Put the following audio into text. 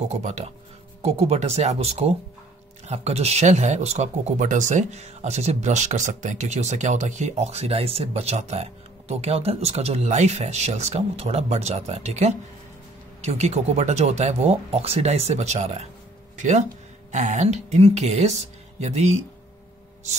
Cocoa butter. Cocoa butter से आप उसको, आपका जो शेल है उसको आप कोको बटर से अच्छे से ब्रश कर सकते हैं, क्योंकि उससे क्या होता है कि ऑक्सीडाइज से बचाता है। तो क्या होता है, उसका जो लाइफ है शेल्स का वो थोड़ा बढ़ जाता है, ठीक है, क्योंकि कोको बटर जो होता है वो ऑक्सीडाइज से बचा रहा है। Clear? And in case यदि